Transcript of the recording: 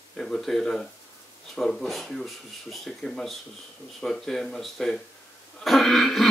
Jeigu tai yra svarbus jūsų susitikimas, suartėjimas, tai.